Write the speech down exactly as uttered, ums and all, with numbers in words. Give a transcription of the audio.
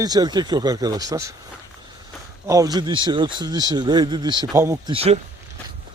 Hiç erkek yok arkadaşlar. Avcı dişi, öksüz dişi, leydi dişi, pamuk dişi.